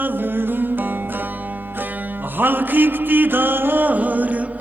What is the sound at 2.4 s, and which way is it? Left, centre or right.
Music, right.